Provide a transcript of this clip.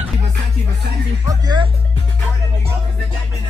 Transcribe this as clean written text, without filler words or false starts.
Versace, Versace. Okay.